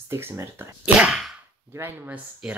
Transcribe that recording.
Susitiksime rytoj. Yeah! Gyvenimas yra.